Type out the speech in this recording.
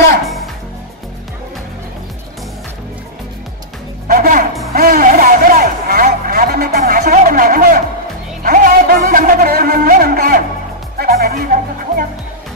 Được chưa? Hai ở đầu tới đây, hạ bên đây chân hạ xuống bên này đúng không? Thẳng ra tôi làm cho cái đường mình mới mình coi. Mấy bạn này đi ra thẳng nha.